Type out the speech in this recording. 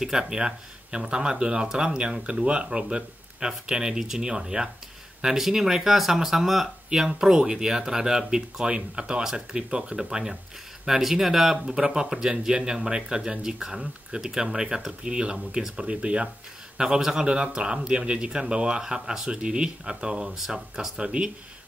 Serikat ya. Yang pertama Donald Trump, yang kedua Robert F. Kennedy Jr. ya. Nah, di sini mereka sama-sama yang pro gitu ya terhadap Bitcoin atau aset kripto ke depannya. Nah, di sini ada beberapa perjanjian yang mereka janjikan ketika mereka terpilih lah, mungkin seperti itu ya. Nah, kalau misalkan Donald Trump, dia menjanjikan bahwa hak asuh diri atau self custody.